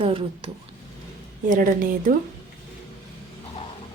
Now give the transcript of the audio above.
ಋತು. ಎರಡನೆಯದು.